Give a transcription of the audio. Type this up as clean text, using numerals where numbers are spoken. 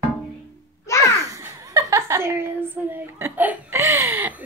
Yeah! Seriously.